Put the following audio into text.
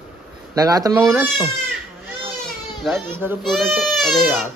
लगाता मैं हूँ ना इसको। गाइस इसका जो प्रोडक्ट है, अरे यार।